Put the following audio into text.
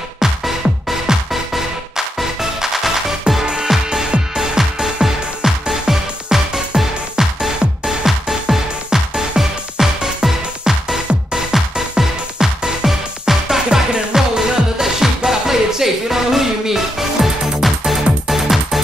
Rockin' and rolling under the sheet, but I play it safe, you don't know who you meet.